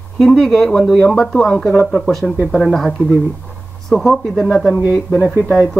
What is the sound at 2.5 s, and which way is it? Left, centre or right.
Speech, centre.